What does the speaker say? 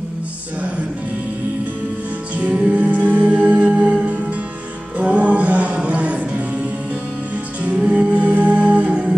I need you. Oh, how I need you.